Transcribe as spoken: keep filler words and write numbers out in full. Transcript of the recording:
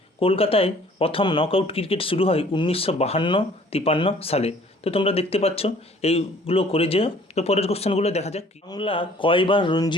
কলকাতায় প্রথম knockout cricket শুরু হয় উনিশশো বাহান্ন তিপান্ন সালে। তো তোমরা দেখতে পাচ্ছ, এইগুলো করে যেও। তো পরের কোশ্চেনগুলো দেখা যাক। বাংলা কয়বার রঞ্জি